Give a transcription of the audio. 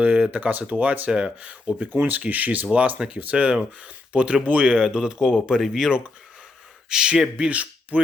Така ситуація, опікунський, 6 власників. Це потребує додатково перевірок, ще більш.